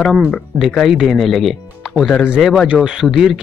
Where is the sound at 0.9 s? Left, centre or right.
Centre.